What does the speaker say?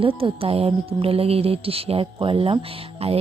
তো তাই আমি তোমরা লাগে এটা একটু শেয়ার করলাম। আর।